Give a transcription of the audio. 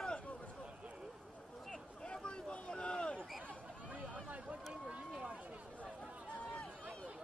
Everybody! I'm like, what game were you watching?